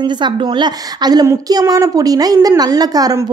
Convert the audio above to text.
செஞ்சு சாப்பிடுவோம்ல, அதில் முக்கியமான பொடினா இந்த நல்ல காரம்.